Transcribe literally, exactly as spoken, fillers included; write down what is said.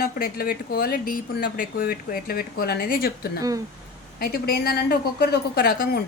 ఉన్నప్పుడు ఎట్లా పెట్టుకోవాలి, డీప్ ఉన్నప్పుడు ఎక్కువ పెట్టుకో ఎట్లా పెట్టుకోవాలి అనేది చెప్తున్నా. అయితే ఇప్పుడు ఏంటంటే ఒక్కొక్కరిది ఒక్కొక్క రకంగా ఉంటుంది.